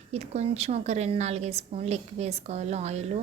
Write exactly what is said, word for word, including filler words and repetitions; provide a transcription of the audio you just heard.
ఇది కొంచెం ఒక రెండు నాలుగైదు స్పూన్లు ఎక్కువ వేసుకోవాలి ఆయిల్.